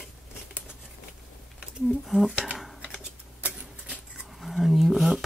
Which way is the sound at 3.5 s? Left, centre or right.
Right.